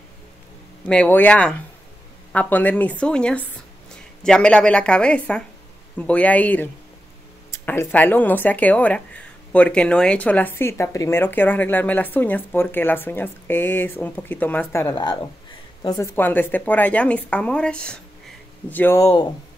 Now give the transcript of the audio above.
Me voy a poner mis uñas. Ya me lavé la cabeza. Voy a ir al salón, no sé a qué hora, porque no he hecho la cita. Primero quiero arreglarme las uñas porque las uñas es un poquito más tardado. Entonces, cuando esté por allá, mis amores, yo